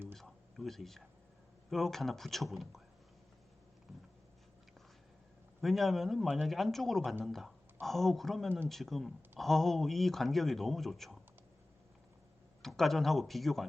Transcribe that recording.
여기서 이제 이렇게 하나 붙여보는 거예요. 왜냐하면은 만약에 안쪽으로 받는다. 아우, 그러면은 지금 아우, 이 간격이 너무 좋죠. 아까 전하고 비교가.